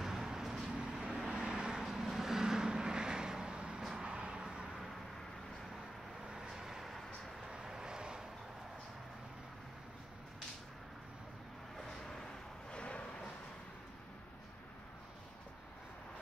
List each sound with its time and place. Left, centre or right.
0.0 s vehicle: centre
0.7 s vehicle: right
1.9 s vehicle: centre; by 4.6 s right
6.2 s vehicle: centre
7.5 s vehicle: centre
12.7 s a sound: left